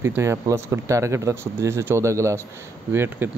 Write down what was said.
तो यहाँ प्लस का टारगेट रख सकते हैं, जैसे 14 गिलास वेट के।